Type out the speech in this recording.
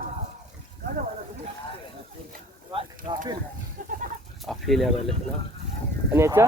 अफील या बैलाचं नाव. आणि याचं?